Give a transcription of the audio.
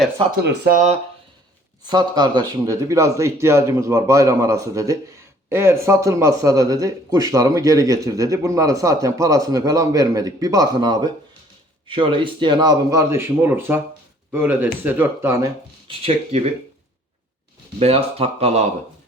Eğer satılırsa sat kardeşim dedi. Biraz da ihtiyacımız var bayram arası dedi. Eğer satılmazsa da dedi kuşlarımı geri getir dedi. Bunları zaten parasını falan vermedik. Bir bakın abi. Şöyle isteyen abim kardeşim olursa böyle de size 4 tane çiçek gibi beyaz takkalı abi.